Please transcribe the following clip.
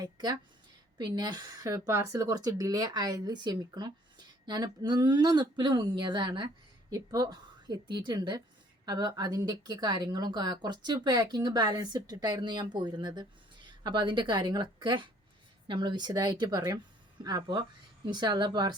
അയക്കുക. പിന്നെ പാർസൽ കുറച്ച് ഡിലേ ആയത് ക്ഷമിക്കണം. ഞാൻ നിന്ന നിപ്പിൽ മുങ്ങിയതാണ്, ഇപ്പോൾ എത്തിയിട്ടുണ്ട്. അപ്പോൾ അതിന്റെയൊക്കെ കാര്യങ്ങളും കുറച്ച് പാക്കിങ് ബാലൻസ് ഇട്ടിട്ടായിരുന്നു ഞാൻ പോയിരുന്നത്. അപ്പോൾ അതിന്റെ കാര്യങ്ങളൊക്കെ നമ്മൾ വിശദമായിട്ട് പറയും. അപ്പോൾ ഇൻഷാ അള്ളാ പാർസൽ.